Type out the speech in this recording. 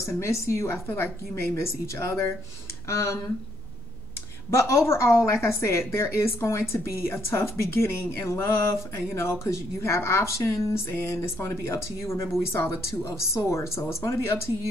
Miss you. I feel like you may miss each other. But overall, like I said, there is going to be a tough beginning in love, and you know, because you have options and it's going to be up to you. Remember, we saw the Two of Swords, so it's going to be up to you.